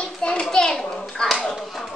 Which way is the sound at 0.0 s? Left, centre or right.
Left.